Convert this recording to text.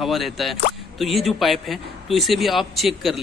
हवा रहता है। तो ये जो पाइप है तो इसे भी आप चेक कर लें।